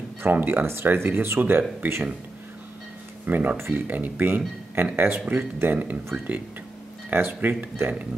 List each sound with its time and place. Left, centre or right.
0.2 s speech: right
3.3 s speech: right